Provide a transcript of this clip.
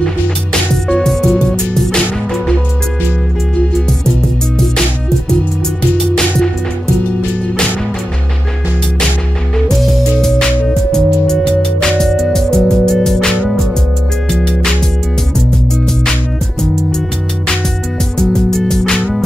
(no speech)